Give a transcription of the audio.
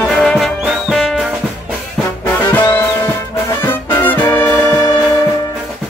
(no speech)